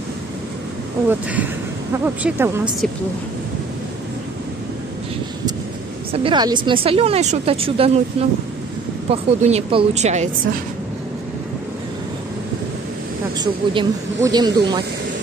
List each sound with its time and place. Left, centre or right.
1.0 s speech: centre
6.1 s speech: centre
13.4 s speech: centre